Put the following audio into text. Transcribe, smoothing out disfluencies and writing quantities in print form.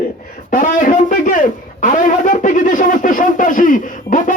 তারা এখান থেকে 2500 থেকে যে সমস্ত সন্ত্রাসী গোপাল।